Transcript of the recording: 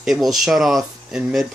It will shut off in mid.